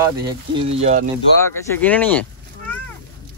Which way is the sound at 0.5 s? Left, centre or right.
Centre.